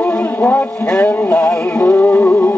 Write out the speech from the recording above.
What can I lose?